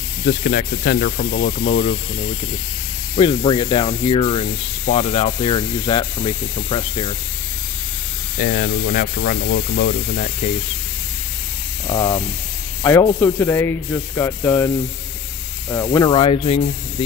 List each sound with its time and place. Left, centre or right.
0.2 s speech: left
3.2 s speech: left
8.4 s speech: left
11.9 s speech: centre
15.7 s speech: centre